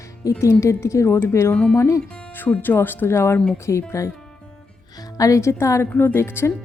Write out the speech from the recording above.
এই 3টের দিকে রোদ বেরোনো মানে সূর্য অস্ত যাওয়ার মুখেই প্রায়। আর এই যে তারগুলো দেখছেন,